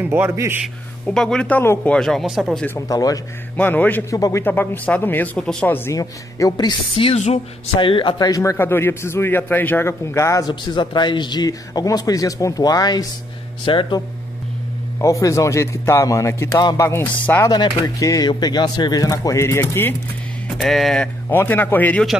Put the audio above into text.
Embora, bicho. O bagulho tá louco, ó. Já vou mostrar pra vocês como tá a loja. Mano, hoje aqui o bagulho tá bagunçado mesmo, que eu tô sozinho. Eu preciso sair atrás de mercadoria, preciso ir atrás de arga com gás, eu preciso ir atrás de algumas coisinhas pontuais, certo? Ó o frisão, o jeito que tá, mano. Aqui tá uma bagunçada, né? Porque eu peguei uma cerveja na correria aqui. Ontem na correria eu tinha